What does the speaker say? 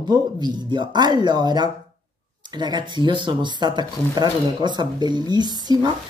Nuovo video. Allora, ragazzi, io sono stata a comprare una cosa bellissima.